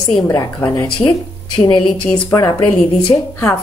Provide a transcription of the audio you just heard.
Same રાખવાના છીએ. છીણેલી cheese પણ આપણે લીધી છે હાફ.